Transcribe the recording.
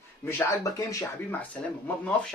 مش عاجبك امشي يا حبيبي مع السلامة، ما بنقفش.